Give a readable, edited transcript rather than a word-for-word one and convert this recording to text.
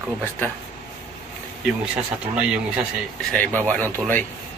Ko basta. Yung isa sa tulay, yung isa sa ibaba ng tulay.